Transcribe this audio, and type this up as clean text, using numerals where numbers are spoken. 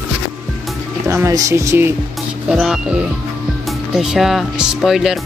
Ito naman si Shigaraki. Ito siya, spoiler.